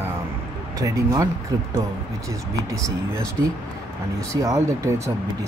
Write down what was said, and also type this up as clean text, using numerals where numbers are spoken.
trading on crypto, which is BTCUSD, and you see all the trades of BTC.